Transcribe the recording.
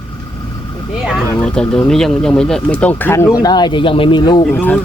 โอ้แต่ตรงนี้ยังไม่ต้องคั้นก็ได้แต่ยังไม่มีลูกนะครับ